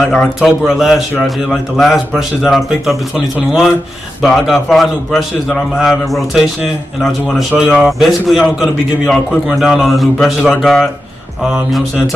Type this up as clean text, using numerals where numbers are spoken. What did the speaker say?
Like October of last year, I did like the last brushes that I picked up in 2021. But I got 5 new brushes that I'm gonna have in rotation, and I just want to show y'all. Basically, I'm gonna be giving y'all a quick rundown on the new brushes I got. You know what I'm saying?